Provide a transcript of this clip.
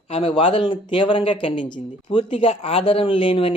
ఆమె వాదనలను తీవ్రంగా ఖండించింది. పూర్తిగా ఆధారం లేనివని.